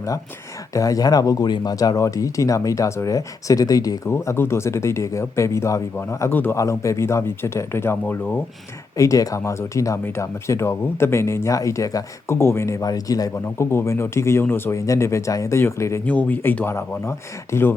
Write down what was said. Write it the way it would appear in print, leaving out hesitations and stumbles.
မလား။ဒါရဟန္တာပုဂ္ဂိုလ်တွေမှာကြတော့ဒီထိနမိဒ္ဓဆိုတဲ့စေတသိက်တွေကိုအကုသိုလ်စေတသိက်တွေကိုပယ်ပြီးသွားပြီပေါ့နော်။အကုသိုလ်အလုံးပယ်ပြီးသွားပြီဖြစ်တဲ့အတွက်ကြောင့်မို့လို့အိပ်တဲ့အခါမှာဆိုထိနမိဒ္ဓမဖြစ်တော့ဘူး။သစ်ပင်တွေညအိပ်တဲ့အခါကုက္ကိုပင်တွေဘာတွေကြည့်လိုက်ပေါ့နော်။ကုက္ကိုပင်တို့ထီကယုံတို့ဆိုရင်ညနေပဲကြာရင်သစ်ရွက်ကလေးတွေညှိုးပြီးအိပ်သွားတာပေါ့နော်။ဒီလို။